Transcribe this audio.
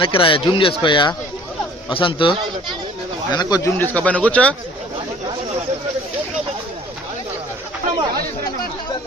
వెనక్కి రాయా, జూమ్ చేసుకోయా వసంత్, వెనక్కి జూమ్ చేసుకో. అబ్బాయి నువ్వు కూర్చో.